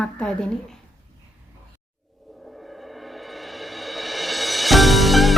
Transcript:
ಹಾಕ್ತಾಯಿದ್ದೀನಿ.